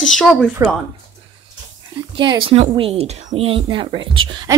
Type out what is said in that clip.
A strawberry plant. Yeah, it's not weed. We ain't that rich.